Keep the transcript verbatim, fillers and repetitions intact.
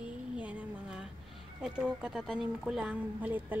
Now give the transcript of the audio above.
Yan ang mga, ito katatanim ko lang, maliit pa.